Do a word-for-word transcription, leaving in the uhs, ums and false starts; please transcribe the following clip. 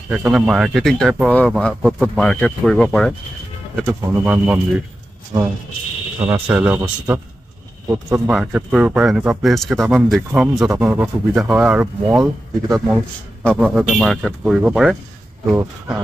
সেইকাৰণে মাৰ্কেটিং টাইপৰ ক'ত ক'ত মাৰ্কেট কৰিব পাৰে। এইটো হনুমান মন্দিৰ থানা চাৰিআলি অৱস্থিত। ক'ত ক'ত মাৰ্কেট কৰিব পাৰে এনেকুৱা প্লেচ কেইটামান দেখুৱাম য'ত আপোনালোকৰ সুবিধা হয়, আৰু মল যিকেইটাত মল আপোনালোকে মাৰ্কেট কৰিব পাৰে। তো।